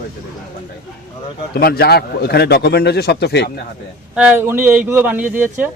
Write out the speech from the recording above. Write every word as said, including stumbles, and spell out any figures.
তোমার যা এখানে ডকুমেন্ট রয়েছে সব তো ফেক। হ্যাঁ, উনি এইগুলো বানিয়ে দিয়েছে।